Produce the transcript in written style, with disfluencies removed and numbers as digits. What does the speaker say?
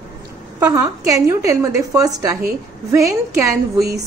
पहा, can you टेलमध्ये first आहे, when can we